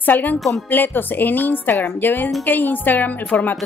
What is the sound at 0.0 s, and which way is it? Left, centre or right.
A woman's voice, left.